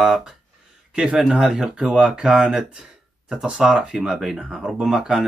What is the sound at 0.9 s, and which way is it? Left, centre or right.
Speech, right.